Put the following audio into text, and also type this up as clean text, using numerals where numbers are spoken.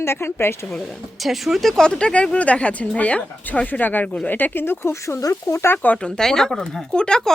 দেখান, প্রাইসটা বলে দেন। আচ্ছা, শুরুতে কত টাকার গুলো দেখাচ্ছেন ভাইয়া? 600 টাকার গুলো। এটা কিন্তু খুব সুন্দর কোটা কটন, তাই না? কোটা কটন, হ্যাঁ। কোটা।